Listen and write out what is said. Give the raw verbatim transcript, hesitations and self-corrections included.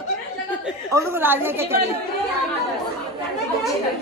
और देखो रानिया क्या कह रही।